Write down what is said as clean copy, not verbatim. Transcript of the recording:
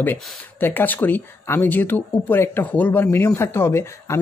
হবে। তো এক কাজ করি, আমি যেহেতু উপরে একটা হোল বার মিনিমাম থাকতে হবে, আমি।